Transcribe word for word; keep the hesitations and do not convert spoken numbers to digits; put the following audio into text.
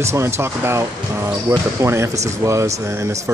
Just want to talk about uh, what the point of emphasis was in this first.